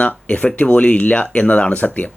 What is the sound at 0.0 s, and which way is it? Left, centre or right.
Speech, left.